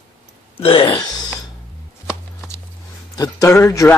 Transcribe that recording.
This. The third